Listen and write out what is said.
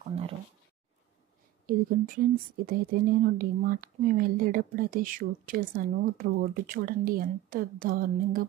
ఉన్నారు. ఇదిగోండి ఫ్రెండ్స్, ఇదైతే నేను డిమార్ట్కి మేము వెళ్ళేటప్పుడు అయితే షూట్ చేశాను. రోడ్డు చూడండి ఎంత దారుణంగా.